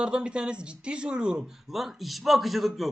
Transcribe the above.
Bir tanesi, ciddi söylüyorum. Lan hiçbir akıcılık yok.